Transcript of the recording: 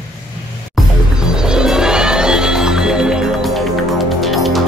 (no speech)